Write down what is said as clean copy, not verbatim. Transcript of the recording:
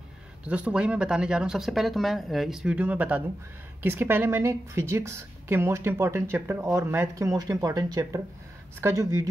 तो दोस्तों वही मैं बताने जा रहा हूँ। सबसे पहले तो मैं इस वीडियो में बता दूँ कि इसके पहले मैंने फिजिक्स के most important chapter और मैथ के most important chapter इसका जो वीडियो।